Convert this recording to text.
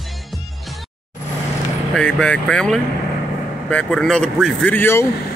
Hey, bag family, back with another brief video.